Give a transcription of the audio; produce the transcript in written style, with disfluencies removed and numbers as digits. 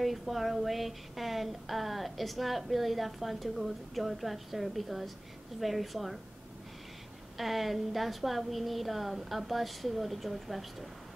Very far away, and it's not really that fun to go to George Webster because it's very far. And that's why we need a bus to go to George Webster.